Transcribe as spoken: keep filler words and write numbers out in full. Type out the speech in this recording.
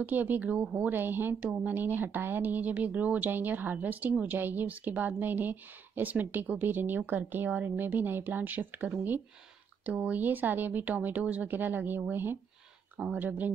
क्योंकि अभी ग्रो हो रहे हैं तो मैंने इन्हें हटाया नहीं है। जब ये ग्रो हो जाएंगे और हार्वेस्टिंग हो जाएगी उसके बाद मैं इन्हें इस मिट्टी को भी रिन्यू करके और इनमें भी नए प्लांट शिफ्ट करूँगी। तो ये सारे अभी टोमेटोज़ वगैरह लगे हुए हैं और।